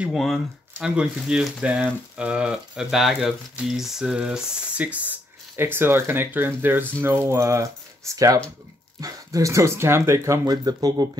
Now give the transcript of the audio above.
One, I'm going to give them a bag of these 6 XLR connector, and there's no scam. There's no scam. They come with the Pogopin